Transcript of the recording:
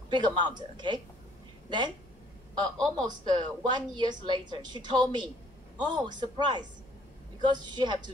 Big amount, okay? Then almost 1 years later, she told me, oh, surprise, because she have to.